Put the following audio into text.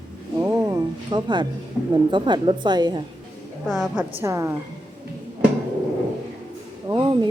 โอ้ข้าวผัดเหมือนข้าวผัดรถไฟค่ะ ปลาผัดชา โอ้มี